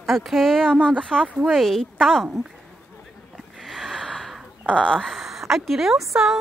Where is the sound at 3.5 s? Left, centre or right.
Centre.